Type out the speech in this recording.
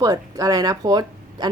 เปิดอะไรนะโพสต์